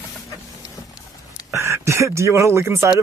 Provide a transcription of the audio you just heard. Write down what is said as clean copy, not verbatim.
Do you want to look inside of